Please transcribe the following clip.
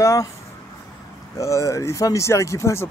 Les femmes ici à Arequipa, elles sont